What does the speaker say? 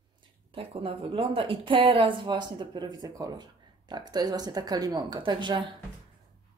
Tak ona wygląda i teraz właśnie dopiero widzę kolor. Tak, to jest właśnie taka limonka, także.